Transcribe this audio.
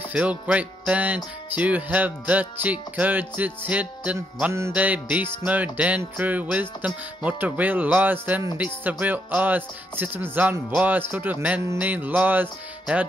Feel great pain. Few have the cheat codes, it's hidden. One day beast mode and true wisdom. More to realize than meets the real eyes. Systems unwise, filled with many lies. How